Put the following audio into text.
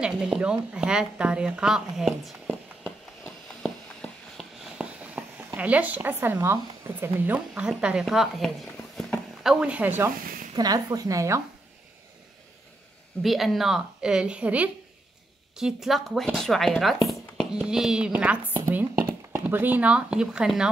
نعمل لهم هاد الطريقة هادي. علاش اسلمى كتعمل لهم هاد الطريقة هادي؟ أول حاجة كنعرفوا حنايا بان الحرير كيطلق واحد الشعيرات اللي مع التصبين بغينا يبقى لنا.